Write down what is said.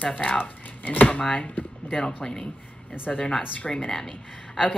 Stuff out until my dental cleaning, and so they're not screaming at me. Okay.